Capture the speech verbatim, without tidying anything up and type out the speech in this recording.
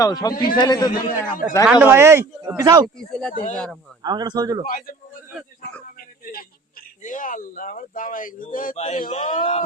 সব পিছাইলে তো ঠান্ডা ভাই, এই পিছাও, আমাকে একটা ছবি তুলো।